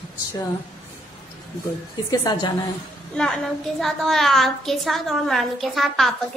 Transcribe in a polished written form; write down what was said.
अच्छा, गुड। किसके साथ जाना है? नाना के साथ और आपके साथ और नानी के साथ, पापा के।